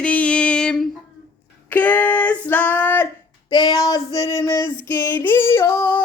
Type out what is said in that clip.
Kızlar, beyazlarınız geliyor.